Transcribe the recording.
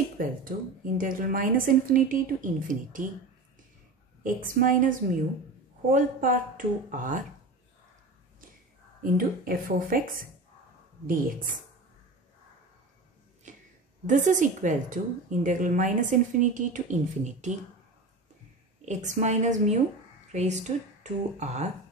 Equal to integral minus infinity to infinity x minus mu whole power 2r into f of x dx. This is equal to integral minus infinity to infinity x minus mu raised to 2r.